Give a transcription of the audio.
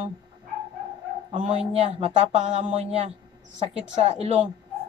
Amoy niya, matapang ang amoy niya. Sakit sa ilong.